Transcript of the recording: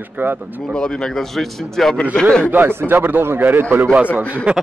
Снежка, там, Ну, надо иногда сжечь сентябрь. Да, сентябрь должен гореть по-любасу вообще.